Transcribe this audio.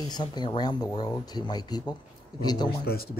Something around the world to my people, if you don't mind. Supposed to be.